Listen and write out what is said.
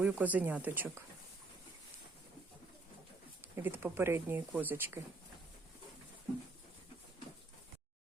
Козеняточок від попередньої козочки.